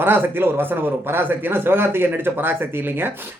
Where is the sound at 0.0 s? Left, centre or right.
Right.